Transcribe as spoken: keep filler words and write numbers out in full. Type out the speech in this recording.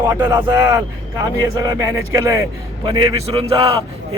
वाटत असेल का आम्ही हे सगळं मॅनेज केलंय, पण हे विसरून जा.